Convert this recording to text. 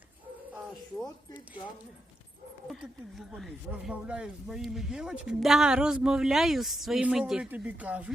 А що ти там? Що ти тут зупинив? Розмовляєш з моїми дівчатками? Да, розмовляю з своїми І що вони тобі кажуть?